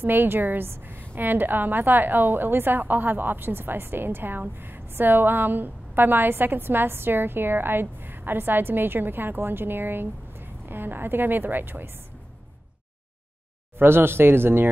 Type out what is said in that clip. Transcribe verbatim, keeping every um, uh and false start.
Majors, and um, I thought, oh, at least I'll have options if I stay in town. So um, by my second semester here, I, I decided to major in mechanical engineering, and I think I made the right choice. Fresno State is the near.